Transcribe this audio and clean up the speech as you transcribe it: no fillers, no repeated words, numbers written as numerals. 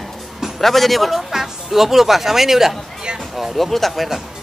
Berapa jadinya, Bu? 20 pas. 20 pas. Sama ini udah? Iya. Oh, 20 tak bayar tak.